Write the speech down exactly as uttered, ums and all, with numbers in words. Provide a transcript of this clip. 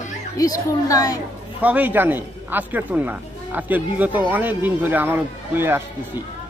School নাই। সবাই জানে, আজকের তো না, আজকে বিগত অনেক দিন ধরে আমরা কয়ে আসতেছি।